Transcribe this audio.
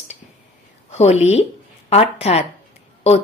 হোলি অর্থাৎ।